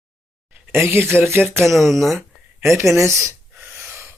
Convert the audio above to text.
Ege Kırıkık kanalına hepiniz.